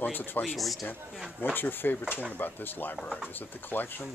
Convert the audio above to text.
Once or twice a week, yeah. What's your favorite thing about this library? Is it the collection?